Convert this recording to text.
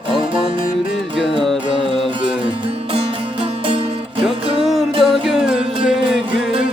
Aman rüzgar aldı. Çakırda gözde gül.